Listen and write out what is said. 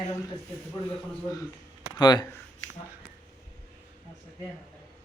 उलटंच केलं, गुडघ्याकडूनच वर. होय. असं ध्यानात आहे.